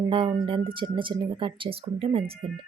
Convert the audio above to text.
ఉండేంత చిన్న చిన్నగా కట్ చేసుకుంటే మంచిదండి.